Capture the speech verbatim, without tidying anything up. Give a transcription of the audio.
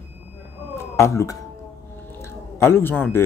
Outlook. Outlook is one of the